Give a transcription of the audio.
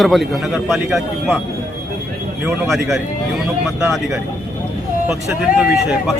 नगरपालिका किंवा निवडणूक अधिकारी, निवडणूक मतदान अधिकारी, पक्षातील तो विषय. पक्ष.